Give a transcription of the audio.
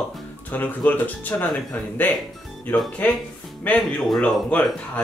저는 그걸 더 추천하는 편인데, 이렇게 맨 위로 올라온 걸 다